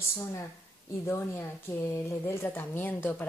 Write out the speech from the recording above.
Persona idónea que le dé el tratamiento para